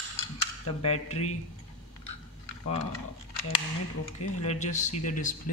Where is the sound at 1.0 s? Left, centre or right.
Centre.